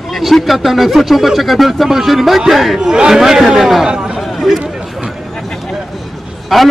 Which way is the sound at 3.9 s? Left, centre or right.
Right.